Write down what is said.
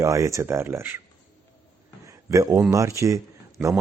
Riayet ederler. Ve onlar ki